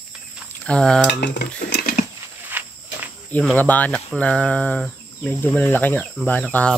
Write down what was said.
Yung mga banak na medyo malalaki nga ang banak kahapon.